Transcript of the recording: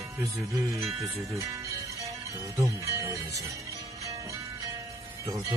Üzülüp üzülüp durdum öylece. Durdum.